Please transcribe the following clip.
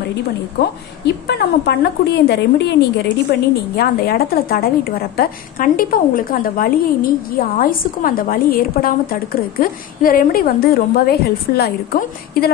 Ready பண்ணியிருக்கோம். இப்போ நம்ம பண்ணக்கூடிய இந்த ரெமடியை நீங்கள் ரெடி பண்ணி நீங்கள் அந்த இடத்துல தடவிட்டு வரப்ப கண்டிப்பாக உங்களுக்கு அந்த வலியை நீக்கி ஆயுசுக்கும் அந்த வலி ஏற்படாமல் தடுக்கிறதுக்கு இந்த ரெமடி வந்து ரொம்பவே ஹெல்ப்ஃபுல்லாக இருக்கும். இதில்.